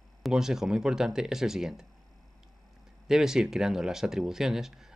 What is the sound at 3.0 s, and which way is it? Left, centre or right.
Speech, centre.